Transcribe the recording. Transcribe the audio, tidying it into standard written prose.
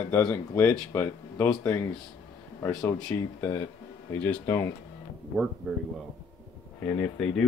It doesn't glitch, but those things are so cheap that they just don't work very well. And if they do